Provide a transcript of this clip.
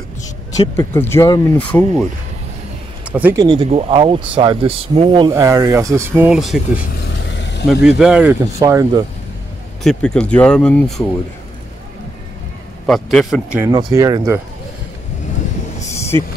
Typical German food. I think I need to go outside the small areas, the small cities. Maybe there you can find the typical German food. But definitely not here in the city.